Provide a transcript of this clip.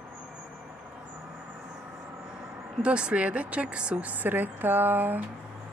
Do sljedećeg susreta.